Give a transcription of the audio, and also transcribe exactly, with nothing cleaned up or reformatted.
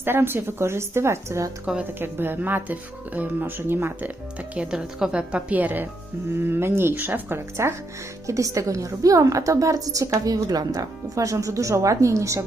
Staram się wykorzystywać te dodatkowe tak jakby maty, może nie maty, takie dodatkowe papiery mniejsze w kolekcjach. Kiedyś tego nie robiłam, a to bardzo ciekawie wygląda. Uważam, że dużo ładniej niż jak